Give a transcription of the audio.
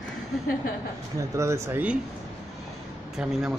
La entrada es ahí. Caminamos.